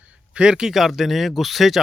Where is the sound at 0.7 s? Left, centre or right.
Centre.